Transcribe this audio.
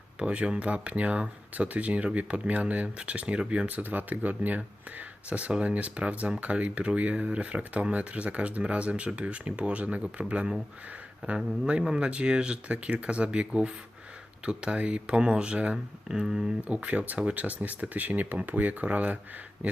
Poziom wapnia, co tydzień robię podmiany, wcześniej robiłem co 2 tygodnie. Zasolenie sprawdzam, kalibruję refraktometr za każdym razem, żeby już nie było żadnego problemu. No i mam nadzieję, że te kilka zabiegów tutaj pomoże. Ukwiał cały czas niestety się nie pompuje, korale nie